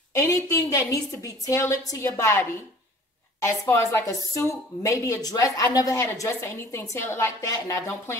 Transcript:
Anything that needs to be tailored to your body, as far as like a suit, maybe a dress. I never had a dress or anything tailored like that, and I don't plan.